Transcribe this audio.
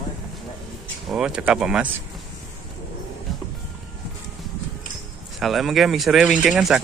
Oh, cekap Pak Mas. Salah mungkin mixernya wingking kan.